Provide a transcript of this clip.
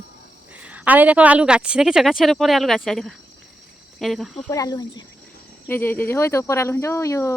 আর এই দেখো আলু গাছ, দেখেছো? গাছের উপরে আলু গাছ, এই দেখো, এই দেখো। উপরে আলু হয়েছে। এই যে, এই যে, ওই তো উপরে আলু হয়েছে, ওই।